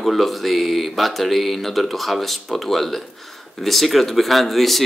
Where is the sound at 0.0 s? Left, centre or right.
Centre.